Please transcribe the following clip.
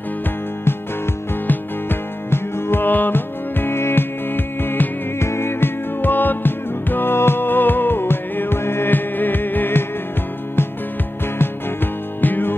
You wanna leave, you want to go away. You